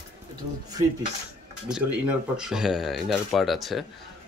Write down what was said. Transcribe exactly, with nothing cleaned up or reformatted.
এটা হলো three piece, ভিতরে ইনার পার্ট সহ। হ্যাঁ, ইনার পার্ট আছে।